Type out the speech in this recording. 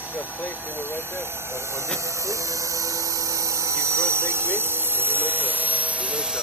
A place in it right there. On this street, you cross Lake Mead, and you make a.